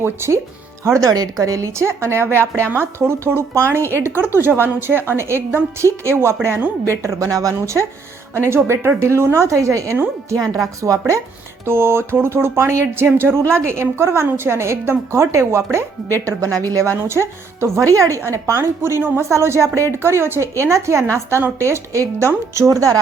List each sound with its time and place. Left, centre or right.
0.0 s speech: right
1.1 s a woman's voice: right
11.6 s speech: right
16.2 s a woman's voice: right
17.0 s a woman's voice: right